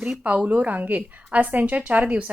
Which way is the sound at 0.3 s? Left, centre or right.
Right.